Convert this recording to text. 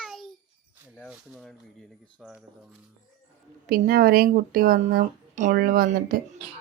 എല്ലാവർക്കും ഞങ്ങളുടെ വീഡിയോയിലേക്ക് സ്വാഗതം. പിന്നെ അവരെയും കുട്ടി വന്ന് മുകളിൽ വന്നിട്ട്.